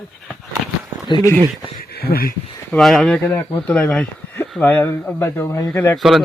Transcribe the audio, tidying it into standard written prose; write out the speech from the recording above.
ভাই, আমি এখানে একমাত্র নাই ভাই। ভাই, আমি ভাই তো ভাই এখানে। চলেন।